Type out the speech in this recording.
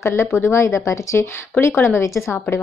பொதுவாக இதை பறித்து புளிக்குழம்பு வச்சு சாப்பிடுவாங்க.